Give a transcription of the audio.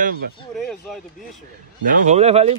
Furei os olhos do bicho, velho. Não, vamos levar ali.